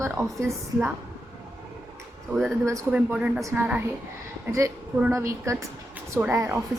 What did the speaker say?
ऑफिसला. सो उद्याचा दिवस खूप इम्पॉर्टंट असणार आहे, म्हणजे पूर्ण वीकच सोडा यार ऑफिस.